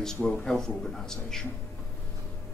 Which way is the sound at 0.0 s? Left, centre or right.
Centre.